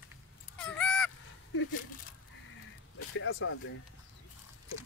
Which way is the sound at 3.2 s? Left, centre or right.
Left.